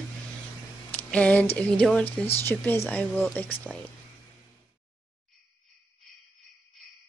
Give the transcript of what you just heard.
And if you don't know what this trip is, I will explain.